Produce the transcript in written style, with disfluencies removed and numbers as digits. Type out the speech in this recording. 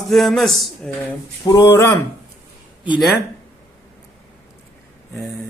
Yazdığımız program ile.